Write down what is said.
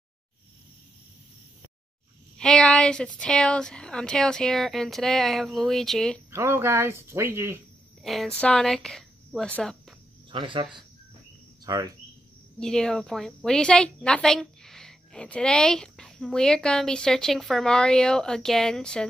Hey guys, it's Tails. I'm Tails here, and today I have Luigi. Hello guys, it's Luigi. And Sonic. What's up? Sonic sucks. Sorry. You do have a point. What do you say? Nothing. And today, we are going to be searching for Mario again, since